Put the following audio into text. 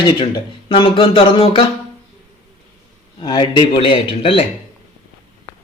കഴിഞ്ഞിട്ടുണ്ട്. നമുക്കൊന്ന് തുറന്നു നോക്കാം. അടിപൊളിയായിട്ടുണ്ടല്ലേ?